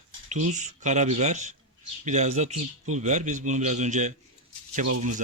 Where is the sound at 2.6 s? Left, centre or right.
Right.